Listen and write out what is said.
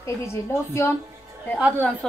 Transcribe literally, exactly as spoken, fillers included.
Edici losyon. E, Adıdan sonra.